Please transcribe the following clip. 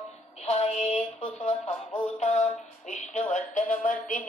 ध्यायेत् कुसुमसम्भूतां विष्णुवर्धनमर्दिनी।